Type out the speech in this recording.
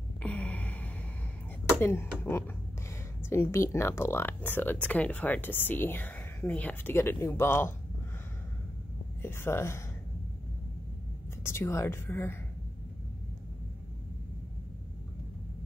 It's been beaten up a lot, so it's kind of hard to see. I may have to get a new ball if it's too hard for her.